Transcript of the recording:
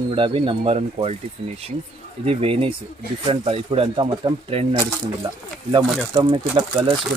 కూడా అవి number 1 quality finishing. ఇది వేనీస్ డిఫరెంట్. ఇప్పుడు అంతా మొత్తం ట్రెండ్ నడుస్తుంది. ఇలా ఇలా మొత్తం మీకు ఇట్లా కలర్స్ కూడా.